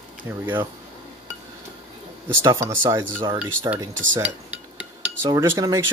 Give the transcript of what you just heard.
Here we go. The stuff on the sides is already starting to set. So we're just going to make sure.